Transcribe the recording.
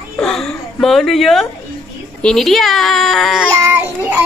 Mana ya? Ini dia. Iya, ini.